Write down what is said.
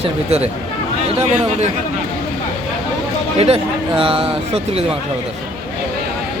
এর ভিতরে এটা মোটামুটি এটা 70 কেজি মাংস হবে দর্শক।